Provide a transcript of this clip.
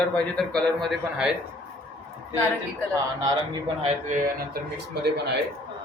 पाहिजे तर कलरमध्ये पण आहेत. नारंगी color. हा, नारंगी पण आहेत, नंतर मिक्समध्ये पण आहे.